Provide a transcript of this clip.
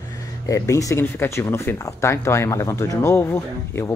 É bem significativo no final, tá? Então a Emma levantou de novo, eu vou.